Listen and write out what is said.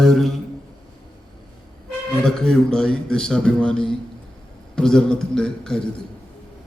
നടക്കുകയുണ്ടായി ദേശാഭിമാനി പ്രചരണത്തിന്റെ കാര്യത്തിൽ.